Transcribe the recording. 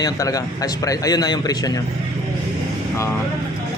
Yun talaga. Highest price. Ayun na yung presyo niya. Ah.